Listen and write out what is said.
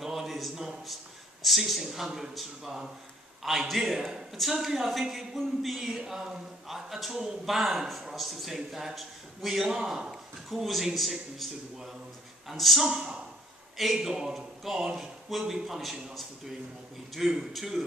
God is not a 1600 sort of idea, but certainly I think it wouldn't be at all bad for us to think that we are causing sickness to the world, and somehow a God or God will be punishing us for doing what we do to the